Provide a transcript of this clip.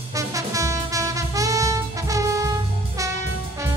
(no speech)